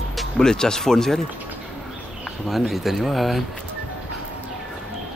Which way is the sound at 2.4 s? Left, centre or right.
Centre.